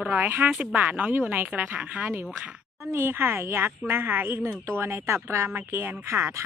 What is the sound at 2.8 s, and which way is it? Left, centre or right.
A woman's voice, right.